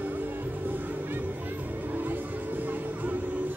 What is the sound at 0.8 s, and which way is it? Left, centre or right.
Music, right.